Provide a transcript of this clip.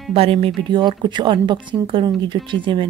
बारे में वीडियो और कुछ अनबॉक्सिंग करूँगी जो चीज़ें मैंने।